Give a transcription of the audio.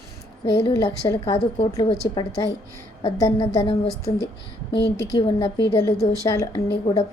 వేలు లక్షలు కాదు కోట్లు వచ్చి పడతాయి. వద్దన్న ధనం వస్తుంది. మీ ఇంటికి ఉన్న పీడలు దోషాలు అన్నీ కూడా.